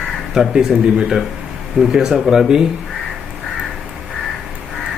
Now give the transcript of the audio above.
30 centimeter. In case of Rabi,